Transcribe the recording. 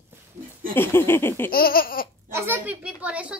Ese pipí por eso.